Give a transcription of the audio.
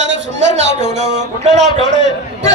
सुंदर नाव ठेवलं. कुठलं नाव ठेवले?